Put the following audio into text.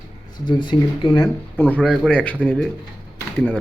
যদি সিঙ্গেল কেউ নেন 1500 টাকা করে, একসাথে নিলে 3000।